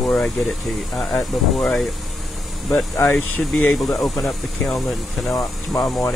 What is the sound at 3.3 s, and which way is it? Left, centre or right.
Speech, left.